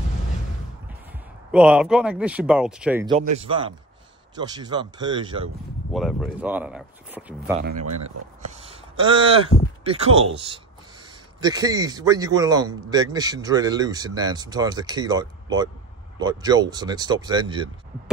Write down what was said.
Right, I've got an ignition barrel to change on this van. Josh's van, Peugeot, whatever it is, I don't know. It's a freaking van anyway, isn't it? Look. Because the keys, when you're going along, the ignition's really loose in there, and sometimes the key like jolts and it stops the engine.